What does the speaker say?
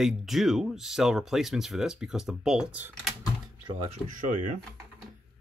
They do sell replacements for this because the bolt, which I'll actually show you,